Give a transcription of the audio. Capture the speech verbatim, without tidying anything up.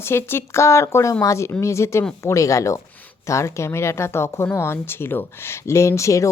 সে চিৎকার করে মাঝ মেঝেতে পড়ে গেল। তার ক্যামেরাটা তখনও অন ছিল। লেন্সের।